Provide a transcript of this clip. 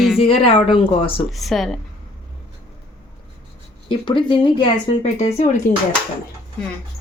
ఈజీగా రావడం కోసం. సరే. ఇప్పుడు దీన్ని గ్యాస్ మీద పెట్టేసి ఉడికించేస్తాను.